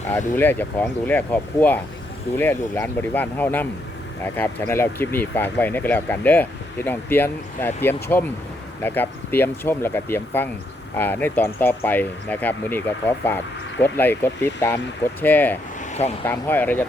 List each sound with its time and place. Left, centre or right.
0.3 s speech: centre
15.9 s speech: left
16.2 s speech: centre